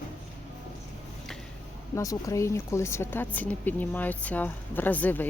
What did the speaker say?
У нас в Україні, коли свята, ціни піднімаються в рази.